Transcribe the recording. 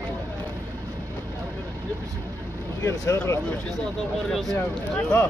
Gel sana bırak. Biz adam arıyoruz. Tamam.